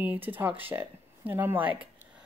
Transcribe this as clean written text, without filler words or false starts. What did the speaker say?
To talk shit. And I'm like,